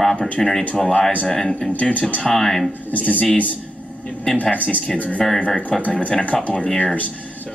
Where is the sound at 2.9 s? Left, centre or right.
Left.